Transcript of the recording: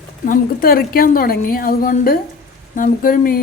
നമുക്ക് തെറിക്കാൻ തുടങ്ങി. അതുകൊണ്ട് നമുക്കൊരു.